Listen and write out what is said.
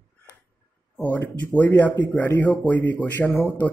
और जो कोई भी आपकी क्वेरी हो, कोई भी क्वेश्चन हो तो।